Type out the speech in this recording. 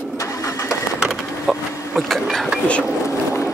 あ、もう一回。よいしょ。